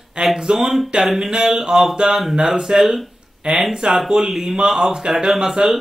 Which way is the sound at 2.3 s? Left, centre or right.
Right.